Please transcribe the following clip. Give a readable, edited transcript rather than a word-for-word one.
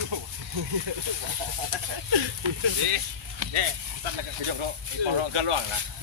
Deh, tắt là cái chỗ đó, ro găn luang lah.